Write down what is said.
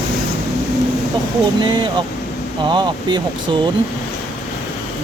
พ่อคูณนี่ออก อ๋อ ออกปี 60